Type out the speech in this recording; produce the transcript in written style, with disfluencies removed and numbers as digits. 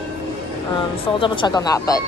So I'll double check on that, but